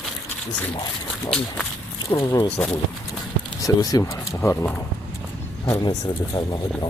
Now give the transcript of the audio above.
І зима. Ладно, скоро вже весна буде. Все, усім гарного. Гарної середи, гарного дня.